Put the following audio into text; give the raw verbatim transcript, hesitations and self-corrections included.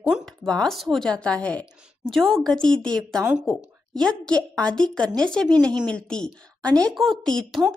वैकुंठ वास हो जाता है। जो गति देवताओं को यज्ञ आदि करने से भी नहीं मिलती, अनेकों तीर्थों।